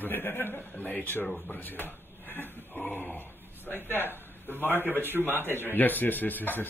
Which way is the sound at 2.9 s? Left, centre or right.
Left.